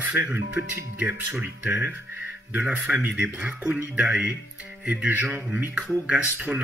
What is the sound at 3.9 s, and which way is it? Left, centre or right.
Speech, centre.